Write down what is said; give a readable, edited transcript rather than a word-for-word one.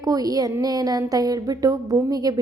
ಈ ಅನ್ಯಾಯನ ಅಂತ ಹೇಳ್ಬಿಟ್ಟು ಭೂಮಿಗೆ.